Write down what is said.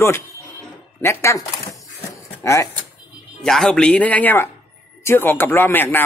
Luôn. Nét căng. Đấy. Giá hợp lý đấy anh em ạ. Chưa có cặp loa mẹc nào.